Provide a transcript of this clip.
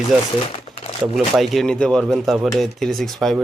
আছে, সবগুলো পাইকারি নিতে পারবেন। তারপরে 365।